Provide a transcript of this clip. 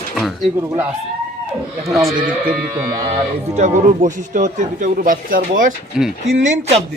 এই গরুগুলো আছে এখন আমাদের দিক থেকে বিক্রি হয় না। আর এই দুটা গরুর বৈশিষ্ট্য হচ্ছে দুটা গরুর বাচ্চার বয়স 3 দিন 4 দিন।